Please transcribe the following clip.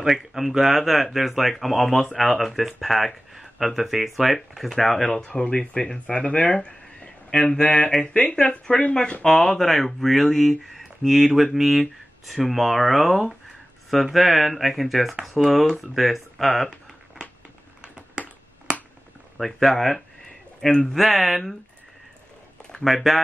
Like, I'm glad that there's like, I'm almost out of this pack of the face wipe because now it'll totally fit inside of there. And then I think that's pretty much all that I really need with me tomorrow. So then I can just close this up like that. And then my bag.